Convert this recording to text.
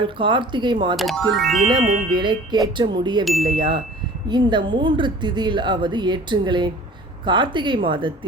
கார்த்திகை மாதத்தில் தினமும் விளக்கேற்ற முடியவில்லையா? இந்த 3 திதியிலாவது ஏற்றுங்களேன். கார்த்திகை மாதத்தில்.